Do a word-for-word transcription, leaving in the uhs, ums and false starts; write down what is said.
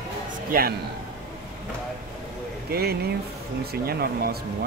Sekian. Oke, ini fungsinya normal semua.